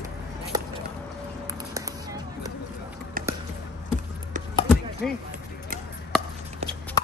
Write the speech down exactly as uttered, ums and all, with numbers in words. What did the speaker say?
Me.